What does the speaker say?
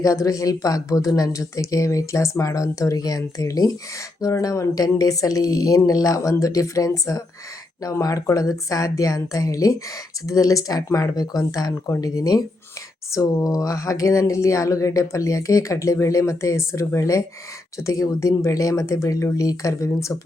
ಹೇಗಾದರೂ ಹೆಲ್ಪ್ ಆಗ್ಬೋದು ನನ್ನ ಜೊತೆಗೆ ವೆಯ್ಟ್ ಲಾಸ್ ಮಾಡೋವಂಥವ್ರಿಗೆ ಅಂತೇಳಿ. ನೋಡೋಣ, ಒಂದು 10 ಡೇಸಲ್ಲಿ ಏನೆಲ್ಲ ಒಂದು ಡಿಫ್ರೆನ್ಸ್ ನಾವು ಮಾಡ್ಕೊಳ್ಳೋದಕ್ಕೆ ಸಾಧ್ಯ ಅಂತ ಹೇಳಿ ಸದ್ಯದಲ್ಲೇ ಸ್ಟಾರ್ಟ್ ಮಾಡಬೇಕು ಅಂತ ಅಂದ್ಕೊಂಡಿದ್ದೀನಿ. ಸೊ ಹಾಗೆ ನಾನಿಲ್ಲಿ ಆಲೂಗಡ್ಡೆ ಪಲ್ಯಕ್ಕೆ ಕಡಲೆಬೇಳೆ ಮತ್ತು ಹೆಸರುಬೇಳೆ ಜೊತೆಗೆ ಉದ್ದಿನಬೇಳೆ ಮತ್ತು ಬೆಳ್ಳುಳ್ಳಿ, ಕರಿಬೇವಿನ ಸೊಪ್ಪು.